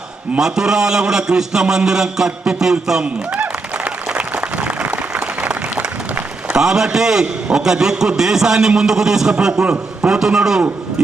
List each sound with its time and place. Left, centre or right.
0.3 s a man's voice: centre
3.0 s applause: right
6.6 s a man's voice: centre